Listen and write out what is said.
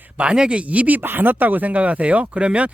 만약에 잎이 많았다고 생각하세요. 그러면